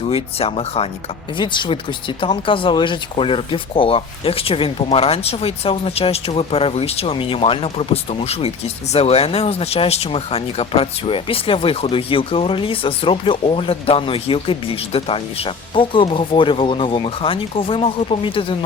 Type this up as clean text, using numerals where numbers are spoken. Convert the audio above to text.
Ця механіка. Від швидкості танка залежить колір півкола. Якщо він помаранчевий, це означає, що ви перевищили мінімальну припустиму швидкість. Зелений означає, що механіка працює. Після виходу гілки у реліз зроблю огляд даної гілки більш детальніше. Поки обговорювали нову механіку, ви могли помітити.